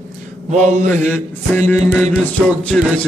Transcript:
Vallahi seninle biz çok çile.